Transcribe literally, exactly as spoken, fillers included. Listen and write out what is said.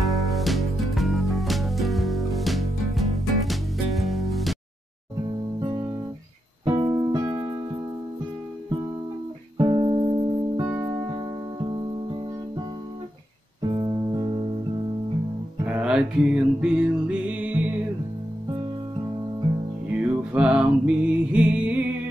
I can't believe you found me here.